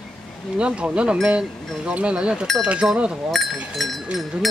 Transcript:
Nyob thaum nyob no me, zaum zos me los yog txawj tas zog na thaum.